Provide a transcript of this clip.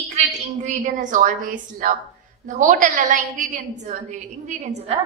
Secret ingredient is always love. இந்த ஹோட்டல்லலாம் ingredients வந்து, ingredients இல்லை.